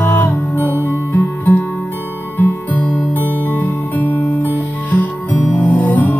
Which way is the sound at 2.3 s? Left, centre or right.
Left.